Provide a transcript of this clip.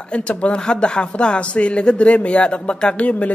Inta badan hadda xaafadahaasi laga dareemayaa dhaqdhaqaaqyo.